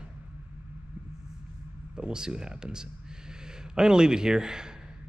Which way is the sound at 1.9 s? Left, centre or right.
Centre.